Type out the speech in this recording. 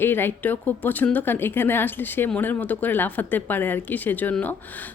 এই রাইডটাও খুব পছন্দ, কারণ এখানে আসলে সে মনের মতো করে লাফাতে পারে আর কি, সেজন্য।